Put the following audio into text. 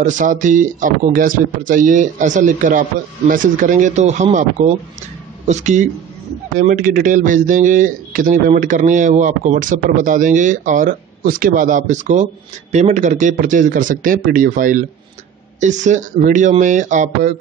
और साथ ही आपको गैस पेपर चाहिए, ऐसा लिखकर आप मैसेज करेंगे तो हम आपको उसकी पेमेंट की डिटेल भेज देंगे। कितनी पेमेंट करनी है वो आपको व्हाट्सएप पर बता देंगे और उसके बाद आप इसको पेमेंट करके परचेज कर सकते हैं PDF file. इस वीडियो में आप।